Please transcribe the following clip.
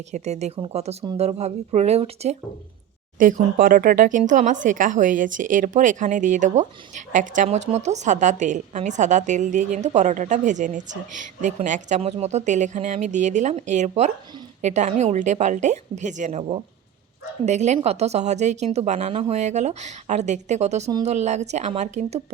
খেতে। দেখুন কত সুন্দরভাবে ফুলে উঠছে। দেখুন পরোটাটা কিন্তু আমার সেকা হয়ে গেছে। এরপর এখানে দিয়ে দেবো 1 চামচ মতো সাদা তেল। আমি সাদা তেল দিয়ে কিন্তু পরোটাটা ভেজে নিচ্ছি। দেখুন 1 চামচ মতো তেল এখানে আমি দিয়ে দিলাম। এরপর এটা আমি উল্টে পাল্টে ভেজে নেব। দেখলেন কত সহজেই কিন্তু বানানো হয়ে গেল, আর দেখতে কত সুন্দর লাগছে। আমার কিন্তু।